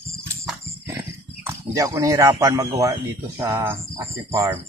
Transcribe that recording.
Hindi ako nahirapan magawa dito sa aking farm.